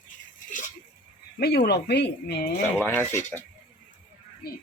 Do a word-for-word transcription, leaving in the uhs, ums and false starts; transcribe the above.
ไม่อยู่หรอกพี่แหม สองร้อยห้าสิบอ่ะ นี่